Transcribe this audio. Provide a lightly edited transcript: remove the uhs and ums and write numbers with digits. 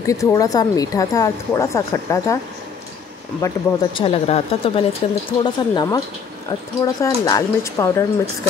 क्योंकि थोड़ा सा मीठा था और थोड़ा सा खट्टा था, बट बहुत अच्छा लग रहा था। तो मैंने इसके अंदर थोड़ा सा नमक और थोड़ा सा लाल मिर्च पाउडर मिक्स।